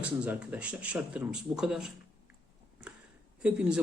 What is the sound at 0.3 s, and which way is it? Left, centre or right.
Speech, centre.